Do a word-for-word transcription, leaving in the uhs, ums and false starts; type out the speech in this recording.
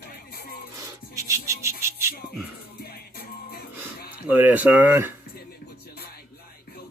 Look at that, son.